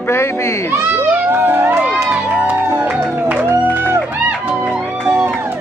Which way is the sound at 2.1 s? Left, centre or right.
Right.